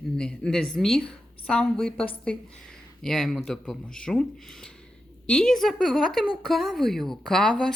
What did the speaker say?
Не зміг сам випасти, я йому допоможу. І запиватиму кавою. Кава.